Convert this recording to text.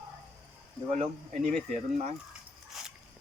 เดี๋ยวก็ล้มไอ้นี่ไม่เสียต้นไม้